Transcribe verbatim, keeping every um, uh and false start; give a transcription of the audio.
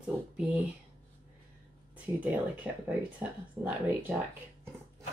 Don't be too delicate about it. Isn't that right, Jack?